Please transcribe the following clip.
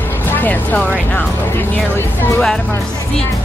Can't tell right now, but we nearly flew out of our seat.